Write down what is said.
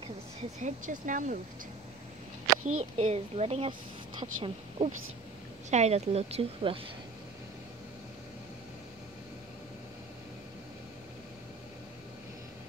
Because his head just now moved. He is letting us touch him. Oops. Sorry, that's a little too rough.